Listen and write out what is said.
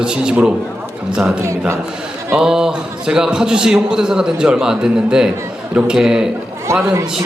진심으로 감사드립니다. 제가 파주시 홍보대사가 된 지 얼마 안 됐는데 이렇게 빠른